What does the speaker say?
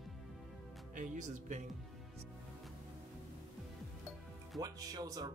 And it uses Bing. What shows are